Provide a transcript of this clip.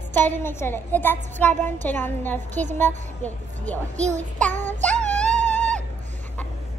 Started, make sure to hit that subscribe button, turn on the notification bell, give this video a huge thumbs up.